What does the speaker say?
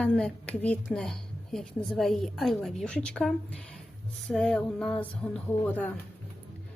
Мене квітне, як називаю її, I love you. Це у нас гонгора.